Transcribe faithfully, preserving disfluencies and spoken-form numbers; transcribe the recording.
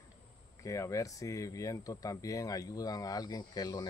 Que a ver si viendo también ayudan a alguien que lo necesita.